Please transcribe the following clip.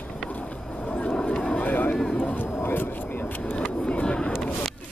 Ajaj. Ajaj, milyen?